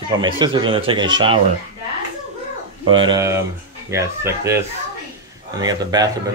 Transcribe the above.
My sister's gonna take a shower. But yeah, it's like this. And they got the bathroom.